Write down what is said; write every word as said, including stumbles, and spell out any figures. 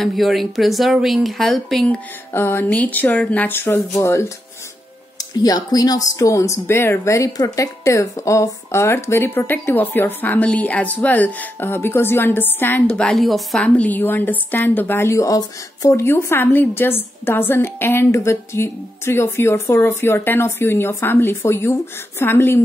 I'm hearing preserving, helping uh, nature, natural world. Yeah, Queen of Stones, bear, very protective of earth, very protective of your family as well, uh, because you understand the value of family, you understand the value of, for you, family just doesn't end with you, three of you or four of you or ten of you in your family. For you, family